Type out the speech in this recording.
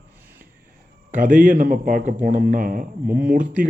கதையை நம்ம பார்க்க போனோம்னா மும்மூர்த்தி.